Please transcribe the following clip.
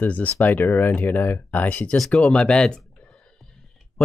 There's a spider around here now. I should just go to my bed.